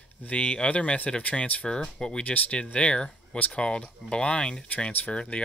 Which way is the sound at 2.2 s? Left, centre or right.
Left.